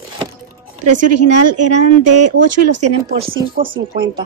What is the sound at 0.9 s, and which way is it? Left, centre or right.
Speech, right.